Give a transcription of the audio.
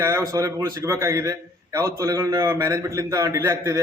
ಯಾವ್ಯಾವ ಸೌಲಭ್ಯಗಳು ಸಿಗಬೇಕಾಗಿದೆ, ಯಾವ ಸೌಲಭ್ಯಗಳನ್ನ ಮ್ಯಾನೇಜ್ಮೆಂಟ್ಲಿಂದ ಡಿಲೇ ಆಗ್ತಿದೆ.